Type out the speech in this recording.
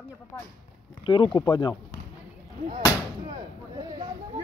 Ты руку поднял.